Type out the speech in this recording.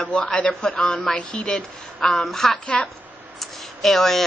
I will either put on my heated hot cap,